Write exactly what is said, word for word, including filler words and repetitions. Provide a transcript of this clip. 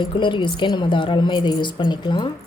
Regular யூஸ்க்கே நம்ம தாராளமாக இதை யூஸ் பண்ணிக்கலாம்.